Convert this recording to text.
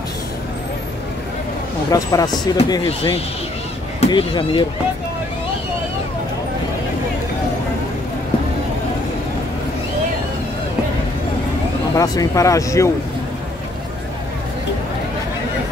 Um abraço para a Cida de Resende, Rio de Janeiro. Um abraço também para a Gil.